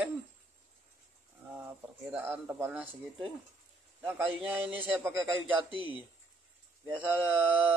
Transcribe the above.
Perkiraan tebalnya segitu. Dan kayunya ini saya pakai kayu jati. Biasa.